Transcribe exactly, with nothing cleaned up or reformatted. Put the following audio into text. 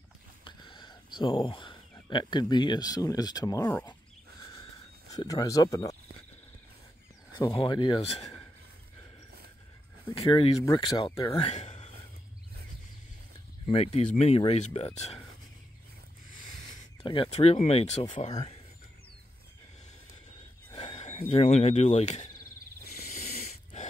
So that could be as soon as tomorrow if it dries up enough. So the whole idea is to carry these bricks out there and make these mini raised beds. I got three of them made so far. Generally I do like